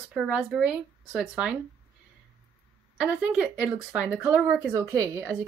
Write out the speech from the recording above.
Per raspberry, so it's fine. And I think it looks fine. The color work is okay, as you